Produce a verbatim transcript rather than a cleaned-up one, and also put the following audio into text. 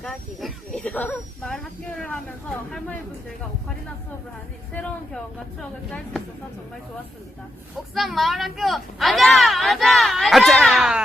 즐겁습니다. 마을 학교를 하면서 할머니분들과 오카리나 수업을 하니 새로운 경험과 추억을 쌓을 수 있어서 정말 좋았습니다. 옥산 마을학교 아자 아자 아자! 아자!